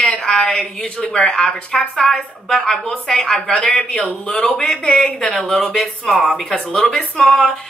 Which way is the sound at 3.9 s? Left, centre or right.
Left.